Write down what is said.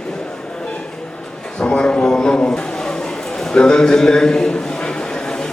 ಸಮಾರಂಭವನ್ನು ಗದಗ ಜಿಲ್ಲೆ.